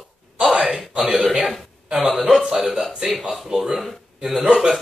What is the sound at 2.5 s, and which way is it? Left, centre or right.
Speech, centre.